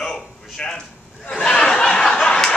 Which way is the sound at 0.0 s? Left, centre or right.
Centre.